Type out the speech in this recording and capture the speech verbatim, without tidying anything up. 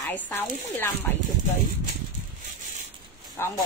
Sáu mươi lăm bảy mươi ký. Còn bộ.